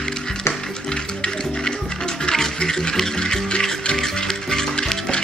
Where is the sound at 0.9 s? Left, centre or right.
Left.